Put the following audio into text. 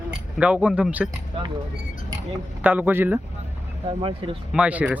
गाव कोण तुमचं? तालुका, जिल्हा? माळशिरस. माळशिरस.